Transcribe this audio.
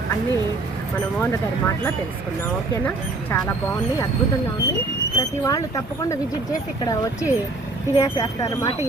అన్నీ మన ఓనర్ గారి మాటలో తెలుసుకుందాం, ఓకేనా? చాలా బాగుంది, అద్భుతంగా ఉంది. ప్రతి వాళ్ళు తప్పకుండా విజిట్ చేసి ఇక్కడ వచ్చి తినేసేస్తారన్నమాట.